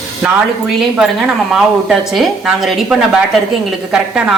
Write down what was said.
4 குழிலையும் பாருங்கள் நம்ம மாவு விட்டாச்சு. நாங்கள் ரெடி பண்ண பேட்டருக்கு எங்களுக்கு கரெக்டாக